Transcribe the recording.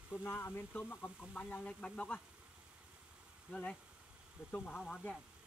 គុំណាអត់មានទុំកុំបាញ់ឡើងលេខបាញ់បុកយល់ទេបើទុំក្រហមក្រហមចេះ។